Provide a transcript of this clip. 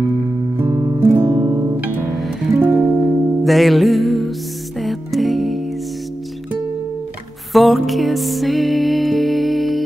They lose their taste for kissing.